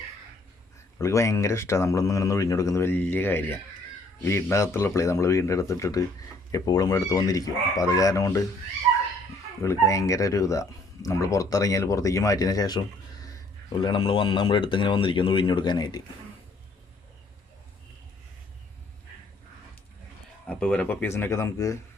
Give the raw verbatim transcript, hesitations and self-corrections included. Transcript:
അവൾക്ക് ഭയങ്കര ഇഷ്ടമാണ് നമ്മളൊന്നും ഇങ്ങനെ ഒന്ന് ഒഴിഞ്ഞു കൊടുക്കുന്നത് വലിയ കാര്യമാണ്. വീടിന്റെ അകത്തുള്ളപ്പോഴേ നമ്മൾ വീടിന്റെ അടുത്തിട്ടിട്ട് എപ്പോഴും നമ്മുടെ അടുത്ത് വന്നിരിക്കും. അപ്പോൾ അത് കാരണം കൊണ്ട് ഇവൾക്ക് ഭയങ്കര ഒരു ഇതാണ്. നമ്മൾ പുറത്തിറങ്ങിയാൽ പുറത്തേക്ക് മാറ്റിയതിന് ശേഷം ഇവിടെ നമ്മൾ വന്ന് നമ്മുടെ അടുത്ത് ഇങ്ങനെ വന്നിരിക്കും ഒന്ന് ഒഴിഞ്ഞു കൊടുക്കാനായിട്ട്. അപ്പോൾ ഇവരെ പപ്പീസിനൊക്കെ നമുക്ക്.